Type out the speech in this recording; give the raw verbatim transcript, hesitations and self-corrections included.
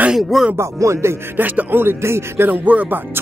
I ain't worrying about one day. That's the only day that I'm worried about.